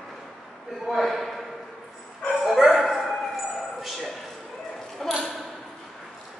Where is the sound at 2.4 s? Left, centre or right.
Centre.